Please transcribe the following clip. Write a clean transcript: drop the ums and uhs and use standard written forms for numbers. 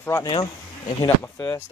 Right now and hit up my first